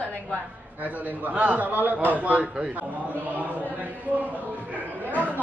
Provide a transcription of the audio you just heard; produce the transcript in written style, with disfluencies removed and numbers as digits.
哎，做灵关。可以可以。